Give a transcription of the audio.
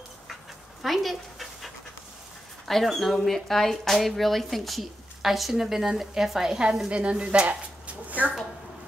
Find it. I don't know. I really think I shouldn't have been under, if I hadn't been under that. Oh, careful.